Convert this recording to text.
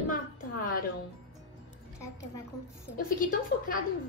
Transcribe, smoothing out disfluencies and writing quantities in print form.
Mataram. Sabe o que vai acontecer? Eu fiquei tão focada em